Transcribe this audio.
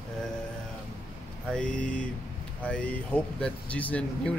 I hope that this new